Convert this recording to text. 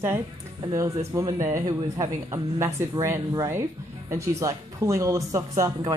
And there was this woman there who was having a massive rant and rave, and she's like pulling all the socks up and going,